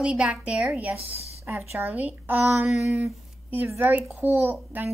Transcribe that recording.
Back there, yes, I have Charlie. These are very cool.